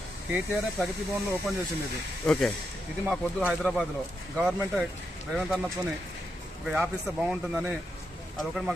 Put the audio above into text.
కేటీఆర్ ప్రగతి భవన్లో ఓపెన్ చేసింది ఇది. ఓకే. ఇది మాకు వద్దు, హైదరాబాద్లో గవర్నమెంట్ రేవంత్ అన్నతోని ఒక యాప్ ఇస్తే బాగుంటుందని అదొకటి మాకు.